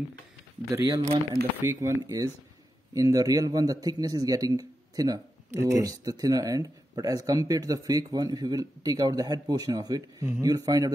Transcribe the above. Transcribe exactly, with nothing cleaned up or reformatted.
The real one and the fake one is, in the real one the thickness is getting thinner towards okay. the thinner end, but as compared to the fake one, if you will take out the head portion of it, mm-hmm. you will find out.